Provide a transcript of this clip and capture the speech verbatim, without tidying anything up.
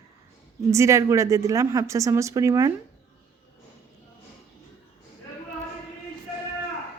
জিরার গুঁড়া দিয়ে দিলাম হাফ চা চামচ পরিমাণ।